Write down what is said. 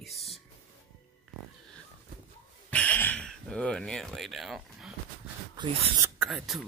Peace. Oh, I need to lay down. Please subscribe to.